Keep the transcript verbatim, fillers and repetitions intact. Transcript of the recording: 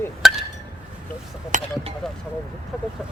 잠깐 잡아, 잡아, 잡아보세요. 타격.